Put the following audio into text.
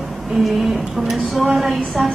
Comenzó a realizar.